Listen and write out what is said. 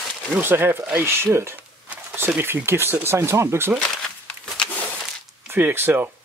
We also have a shirt. Sent me a few gifts at the same time, looks of it. 3XL.